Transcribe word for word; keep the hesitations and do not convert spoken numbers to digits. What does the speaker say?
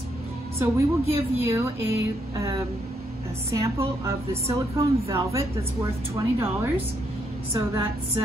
So we will give you a, um, a sample of the silicone velvet that's worth twenty dollars. So that's